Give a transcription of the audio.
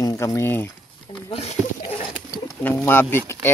Kami ng Mavic.